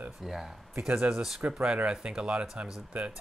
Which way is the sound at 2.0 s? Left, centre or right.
Right.